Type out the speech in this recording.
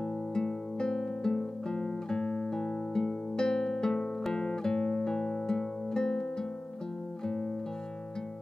(no speech)